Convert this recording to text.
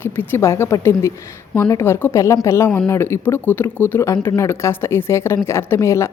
పిచ్చి బాగా పట్టింది. మొన్నటి వరకు పెళ్ళాం పెళ్ళాం అన్నాడు, ఇప్పుడు కూతురు కూతురు అంటున్నాడు. కాస్త ఈ శేఖరానికి అర్థమయ్యేలా.